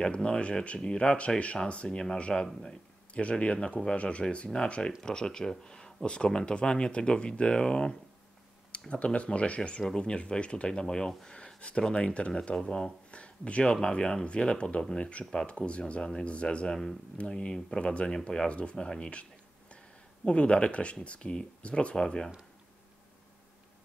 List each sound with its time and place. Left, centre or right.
0.0 s speech: left
1.9 s speech: centre
2.1 s speech: left
5.0 s speech: centre
9.6 s speech: centre
11.2 s a sound: left
11.8 s speech: left
12.5 s speech: centre
20.2 s speech: left